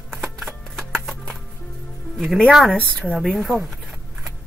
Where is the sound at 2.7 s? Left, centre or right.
Centre.